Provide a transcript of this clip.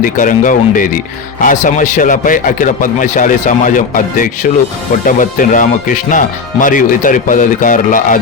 ఇబ్బందికరంగా ఉండేది. ఆ సమస్యలపై అఖిల పద్మశాలి సమాజం అధ్యక్షులు పుట్టబత్తిని రామకృష్ణ మరియు ఇతర పదాధికారుల.